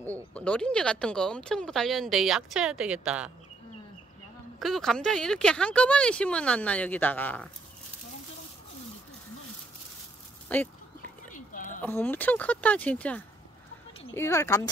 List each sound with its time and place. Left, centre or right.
0.0 s speech: centre
4.6 s speech: centre
10.5 s speech: centre
11.3 s a sound: left
11.8 s speech: centre